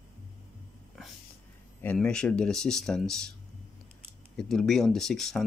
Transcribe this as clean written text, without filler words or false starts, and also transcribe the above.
And measure the resistance. It will be on the 600.